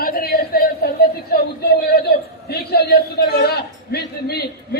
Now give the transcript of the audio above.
చేస్తే సర్వశిక్ష ఉద్యోగులు ఈరోజు దీక్షలు చేస్తున్నారు కదా. మీ మీ.